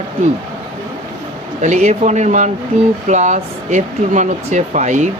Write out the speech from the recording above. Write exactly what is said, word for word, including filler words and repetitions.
Two. তাহলে F ওয়ানের মান two plus F টুর মান হচ্ছে ফাইভ।